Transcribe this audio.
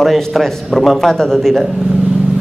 Orang yang stres bermanfaat atau tidak?